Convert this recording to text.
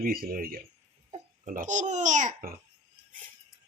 പീസിന് കഴിക്കാം. കണ്ടോ? ആ.